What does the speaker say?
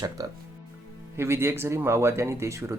शकतात. हे विधेयक जरी माओवादी आणि देशविरोधी.